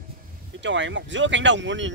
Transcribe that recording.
Cái chòi mọc giữa cánh đồng luôn.